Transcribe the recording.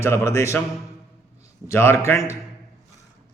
Pradesh, Jharkhand.